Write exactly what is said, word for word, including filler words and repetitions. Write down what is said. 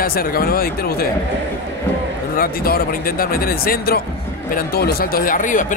Cerca, me lo va a dictar usted. Un ratito ahora para intentar meter el centro. Esperan todos los saltos de arriba.